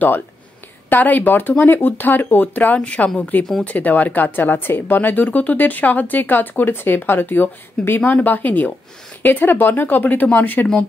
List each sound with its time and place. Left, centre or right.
0.8 s speech: left